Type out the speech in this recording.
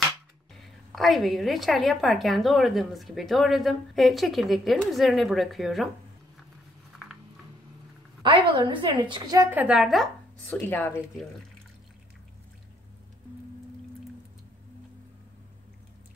Ayvayı reçel yaparken doğradığımız gibi doğradım ve çekirdeklerin üzerine bırakıyorum. Ayvaların üzerine çıkacak kadar da su ilave ediyorum.